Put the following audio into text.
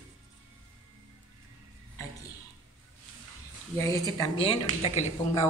Aquí. Y a este también, ahorita que le ponga